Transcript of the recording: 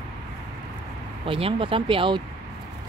ข้อยยังบ่ทันไปเอา